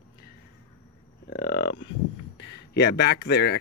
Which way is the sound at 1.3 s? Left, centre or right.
Left.